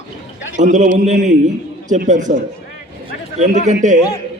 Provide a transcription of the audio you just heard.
అందులో ఉందని చెప్పారు సార్. ఎందుకంటే.